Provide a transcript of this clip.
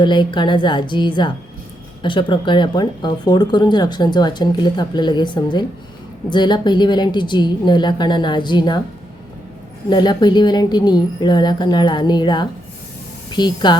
ला एक काना जा, जी जा. अशा प्रकारे आपण फोड करून जर अक्षरांचं वाचन केलं तर आपल्याला लगेच समजेल. जला पहिली वेलांटी जी, नला काना ना, जी ना, नला पहिली वेलांटी नी, ळला काना ळा, निळा, फी का.